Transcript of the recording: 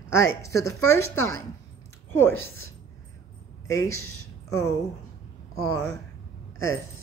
Alright, so the first thing, horse. H-O-R-S.